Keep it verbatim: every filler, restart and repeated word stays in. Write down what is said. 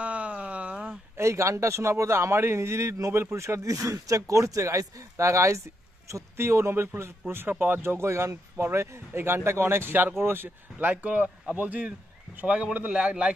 এই গানটা শোনার পর তো আমারই নিজেরই নোবেল পুরস্কার দিতে ইচ্ছা করছে গাইস। তা গাইস সত্যি ও নোবেল পুরস্কার পাওয়ার যোগ্য এই গান পরে। এই গানটাকে অনেক শেয়ার করো, লাইক করো। আর বলছি সবাইকে বলে তো লাইক।